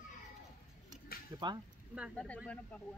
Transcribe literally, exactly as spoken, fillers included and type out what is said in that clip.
¿Qué pasa? Va a ser bueno para jugar.